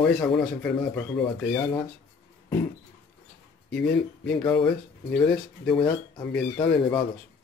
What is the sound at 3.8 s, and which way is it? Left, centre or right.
Speech, left.